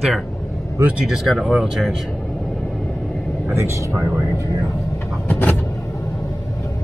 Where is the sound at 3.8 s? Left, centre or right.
Right.